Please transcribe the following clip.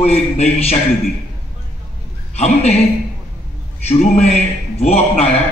एक नई शक्ल दी। हमने शुरू में वो अपनाया।